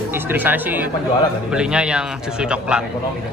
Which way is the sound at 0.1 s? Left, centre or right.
Centre.